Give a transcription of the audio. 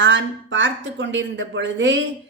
நான் பார்த்து கொண்டிருந்த பொழுது.